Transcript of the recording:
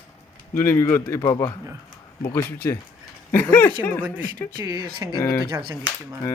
누님 이거 봐봐. 먹고 싶지? 먹은 듯이 먹은 듯이 생긴 것도 잘생겼지만.